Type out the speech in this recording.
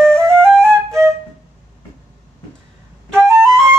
(no speech)